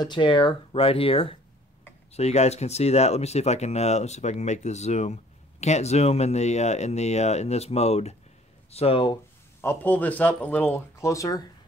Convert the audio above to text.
The tear right here, so you guys can see that. Let me see if I can make this zoom. Can't zoom in this mode. So I'll pull this up a little closer.